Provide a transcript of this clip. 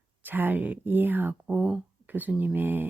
잘 이해하고 교수님의